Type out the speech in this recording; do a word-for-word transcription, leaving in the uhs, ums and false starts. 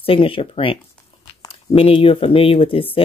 Signature print. Many of you are familiar with this set.